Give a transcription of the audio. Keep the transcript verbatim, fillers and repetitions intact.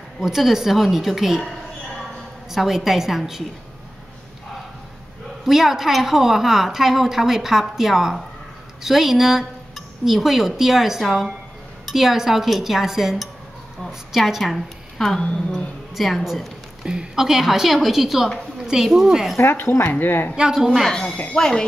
我这个时候你就可以稍微带上去，不要太厚啊哈，太厚它会 pop 掉啊。所以呢，你会有第二烧，第二烧可以加深、加强哈，这样子。OK，好，现在回去做这一部分，把它涂满，对不对？要涂满。 OK。外围。